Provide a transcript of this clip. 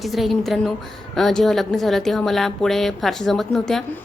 राहिली मित्रांनो. जेव्हा लग्न झालं तेव्हा मला पोळ्या फारशा जमत नव्हत्या.